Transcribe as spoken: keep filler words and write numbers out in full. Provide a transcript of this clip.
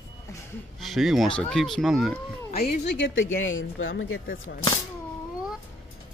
She wants to keep smelling it. I usually get the Gain, but I'm gonna get this one.